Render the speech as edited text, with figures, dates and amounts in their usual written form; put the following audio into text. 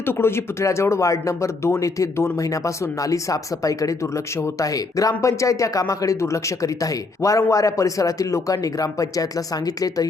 तुकडोजी पुतळ्याजवळ ward number 2 येथे 2 महिन्यापासून नाली साफसफाईकडे दुर्लक्ष होत आहे. ग्रामपंचायत या कामाकडे दुर्लक्ष करीत आहे. वारंवार या परिसरातील लोकांनी ग्रामपंचायतला सांगितले तरी.